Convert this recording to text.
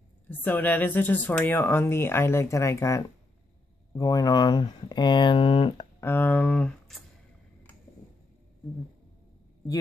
So that is a tutorial on the eye look that I got going on, and you